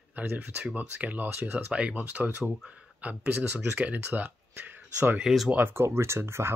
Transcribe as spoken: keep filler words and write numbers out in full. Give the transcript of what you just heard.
And I did it for two months again last year, so that's about eight months total. And business, I'm just getting into that. So here's what I've got written for how.